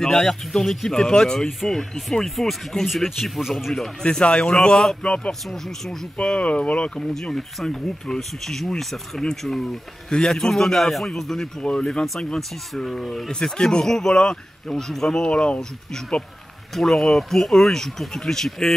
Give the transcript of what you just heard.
T'es derrière toute ton équipe, tes potes. Bah, il faut. Ce qui compte, c'est l'équipe aujourd'hui là. C'est ça, et on le voit. Peu importe si on joue, si on joue pas, voilà, comme on dit, on est tous un groupe. Ceux qui jouent, ils savent très bien que ils vont se Il y a tout le monde derrière. donner à fond, ils vont se donner pour les 25, 26. Et c'est ce qui est beau. Tout le groupe, voilà. Et on joue vraiment, voilà, ils jouent pas pour eux, ils jouent pour toute l'équipe. Et